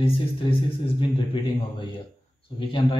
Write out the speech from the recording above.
3636 has been repeating over here. So we can write